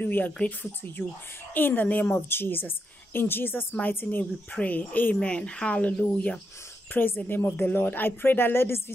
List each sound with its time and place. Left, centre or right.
0.0 s a woman's voice: left